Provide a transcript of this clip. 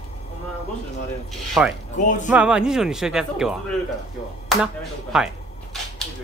ほんま50回れるんですけど。はい。まあまあ20にしといてやって今日は。潰れるから今日は。な。やめとこうか。はい。